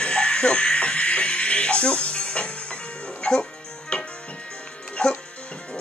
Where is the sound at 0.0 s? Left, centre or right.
Centre.